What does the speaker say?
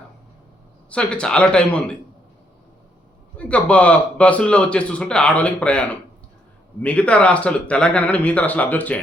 So ఇంకా చాలా time ఉంది. ఇంకా బస్సుల్లో వచ్చేసి చూసుకుంటే ఆడవాళ్ళకి ప్రయాణం. మిగతా రాష్ట్రాలు, తెలంగాణ కానీ మిగతా రాష్ట్రాలు అబ్జర్వ్ చేయండి.